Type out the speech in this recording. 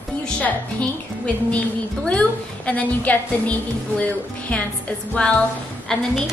Fuchsia pink with navy blue, and then you get the navy blue pants as well. And the navy